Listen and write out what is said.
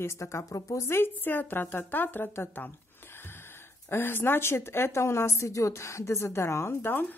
Есть такая пропозиция, тра-та-та, тра-та-та. Значит, это у нас идет дезодорант, да.